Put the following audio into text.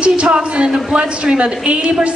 Toxin in the bloodstream of 80%